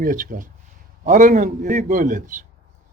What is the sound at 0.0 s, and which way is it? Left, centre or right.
Speech, right.